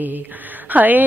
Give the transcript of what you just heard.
Hãy.